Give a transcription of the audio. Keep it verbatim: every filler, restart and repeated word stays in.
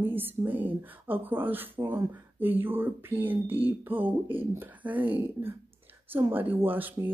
East Main, across from the European Depot in pain. Somebody wash me.